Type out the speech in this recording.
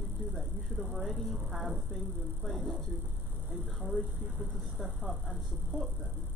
Do that. You should already have things in place to encourage people to step up and support them.